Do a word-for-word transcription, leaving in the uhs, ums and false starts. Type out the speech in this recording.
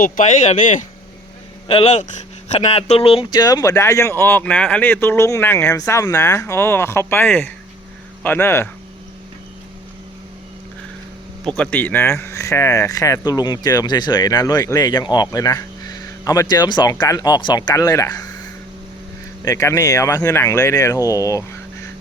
ไปกันนี่ เออแล้วขนาดตุลุงเจิมบ่ได้ยังออกนะ อันนี้ตุลุงนั่งแหมซ้ำนะ โอ้เข้าไป พอเนอร์ ปกตินะ แค่แค่ตุลุงเจิมเฉยๆนะเลขเลขยังออกเลยนะ เอามาเจิมสองกันออกสองกันเลยล่ะ เนี่ยกันนี่เอามาคือหนังเลยเนี่ยโอ้โห